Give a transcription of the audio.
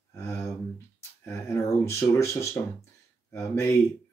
in our own solar system may